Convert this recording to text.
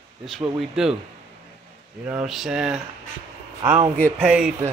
This is what we do. You know what I'm saying? I don't get paid to.